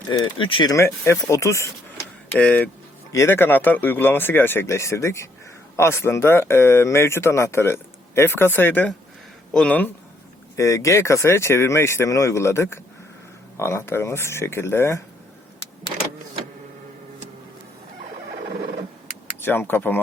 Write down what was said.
320 F30 yedek anahtar uygulaması gerçekleştirdik. Aslında mevcut anahtarı F kasaydı. Onun G kasaya çevirme işlemini uyguladık. Anahtarımız şu şekilde. Cam kapama.